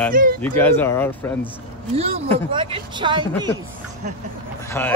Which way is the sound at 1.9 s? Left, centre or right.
Right.